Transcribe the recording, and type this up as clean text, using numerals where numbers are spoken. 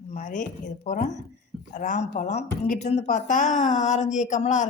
இந்த மாதிரி இது பூரா ராம்பழம். இங்கிட்டிருந்து பார்த்தா ஆரஞ்சு, கமலா.